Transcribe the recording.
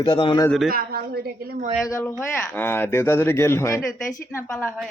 দেউতা তাৰমানে যদি গা ভাল হৈ থাকিলে ময়ে গ'লো হয়। দেউতা যদি গেল হয়। দেউতাই চিট নাপালা হয়।